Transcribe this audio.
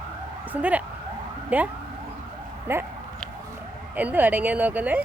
സുന്ദര, ഡാ ഡാ, എന്തുവാടാ ഇങ്ങനെ നോക്കുന്നേ?